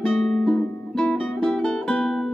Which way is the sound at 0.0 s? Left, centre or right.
Centre.